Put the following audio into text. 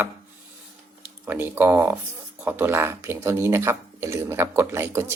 วันนี้ก็ขอตัวลาเพียงเท่านี้นะครับ อย่าลืมนะครับกดไลค์กดแชร์